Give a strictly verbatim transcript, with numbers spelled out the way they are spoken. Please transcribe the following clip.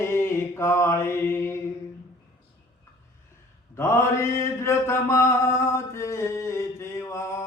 काळे. दारिद्र्य तमाचे तेव्हा.